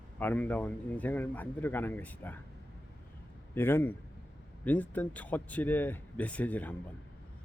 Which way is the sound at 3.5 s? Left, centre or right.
Centre.